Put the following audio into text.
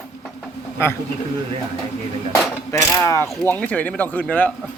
อ่ะ มันคือเนี่ยไอ้เกมกัน แต่ถ้าควงเฉยๆนี่ไม่ต้องขึ้นกันแล้ว